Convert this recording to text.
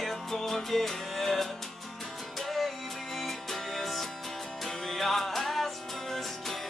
Can't forget. Maybe this could be our last first kiss.